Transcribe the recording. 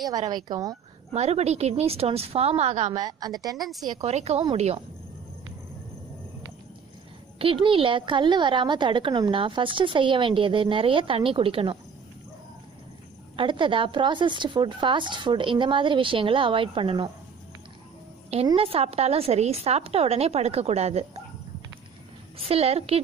வர வைக்கவும், மறுபடி kidney stones form ஆகாமல் அந்த டெண்டன்சியை குறைக்கவும் முடியும். கிட்னியில் கல் வராமல் தடுக்கணும்னா ஃபஸ்ட்டு செய்ய வேண்டியது நிறைய தண்ணி குடிக்கணும். அடுத்ததாக processed food, fast food இந்த மாதிரி விஷயங்களை அவாய்ட் பண்ணணும். என்ன சாப்பிட்டாலும் சரி, சாப்பிட்ட உடனே படுக்கக்கூடாது. சிலர்